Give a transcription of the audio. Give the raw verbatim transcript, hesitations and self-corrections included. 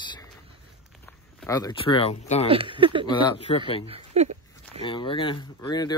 Other trail done without tripping. And we're gonna we're gonna do.